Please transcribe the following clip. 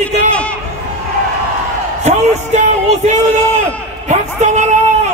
서울시장 오세훈은 각성하라!